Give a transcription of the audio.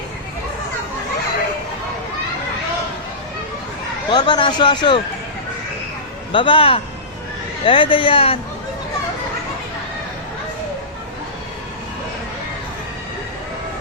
করবান, আসো আসো বাবা, এই দাইয়ান।